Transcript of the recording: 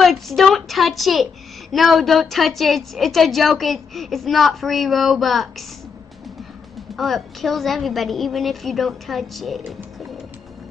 Don't touch it. No, don't touch it. It's a joke. It's not free Robux. Oh, it kills everybody, even if you don't touch it.